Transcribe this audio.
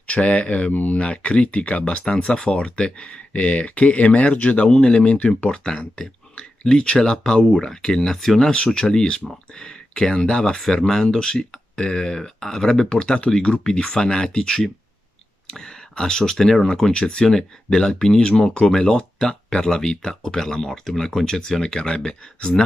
C'è una critica abbastanza forte che emerge da un elemento importante. Lì c'è la paura che il nazionalsocialismo che andava affermandosi avrebbe portato dei gruppi di fanatici a sostenere una concezione dell'alpinismo come lotta per la vita o per la morte, una concezione che avrebbe